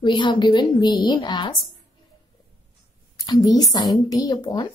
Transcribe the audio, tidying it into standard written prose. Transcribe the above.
We have given V in as V sin t upon